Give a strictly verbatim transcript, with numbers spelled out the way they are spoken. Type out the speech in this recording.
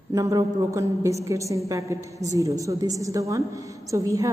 Number of broken biscuits in packet zero. So this is the one. So we have.